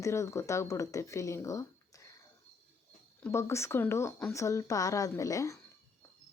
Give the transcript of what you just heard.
ಬೆಂದಿರೋದು ಗೊತ್ತಾಗ್ಬಿಡುತ್ತೆ ಫೀಲಿಂಗು. ಬಗ್ಗಿಸ್ಕೊಂಡು ಒಂದು ಸ್ವಲ್ಪ ಆರಾದಮೇಲೆ.